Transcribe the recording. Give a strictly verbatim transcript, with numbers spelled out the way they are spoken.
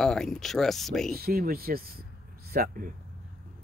Trust me. She was just something.